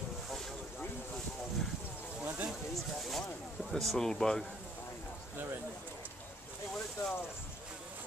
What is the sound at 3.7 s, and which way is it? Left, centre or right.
Speech, centre.